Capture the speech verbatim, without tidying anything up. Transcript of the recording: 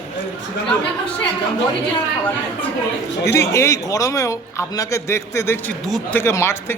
গ্রামে বসে একদম অরিজিনাল খাবার খাচ্ছি। দিদি, এই গরমেও আপনাকে দেখতে দেখছি দূর থেকে, মাঠ থেকে।